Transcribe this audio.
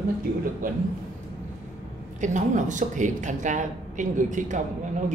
Nó chữa được bệnh. Cái nóng nó xuất hiện, thành ra cái người khí công nó.